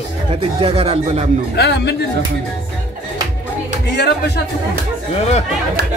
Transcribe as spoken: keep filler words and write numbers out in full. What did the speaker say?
ከጥጃ ጋር አልበላም ነው። ምንድን ነው እየረበሻችሁ እኮ ነው።